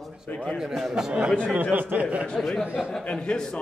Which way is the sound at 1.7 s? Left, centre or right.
Right.